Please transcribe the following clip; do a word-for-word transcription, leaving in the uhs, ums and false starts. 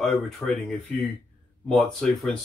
Overtreading. If you might see, for instance,